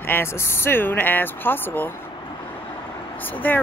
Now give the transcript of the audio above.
as soon as possible. So there